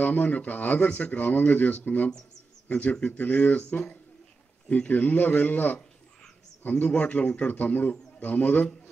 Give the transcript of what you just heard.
గ్రామాన్ని ఒక ఆదర్శ గ్రామంగా చేసుకుందాం అని చెప్పి తెలియజేస్తూ మీకు ఎల్లవెల్ల అందుబాటులో ఉంటాడు తమ్ముడు దామోదర్.